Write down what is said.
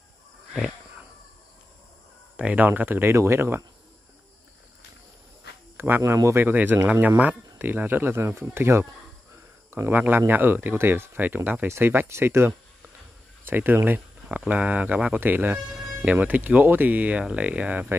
Đấy. Tay đòn các thứ đầy đủ hết rồi các bạn. Các bác mua về có thể dựng làm nhà mát thì là rất là thích hợp. Còn các bác làm nhà ở thì có thể chúng ta phải xây vách, xây tường lên, hoặc là các bác có thể là nếu mà thích gỗ thì lại phải.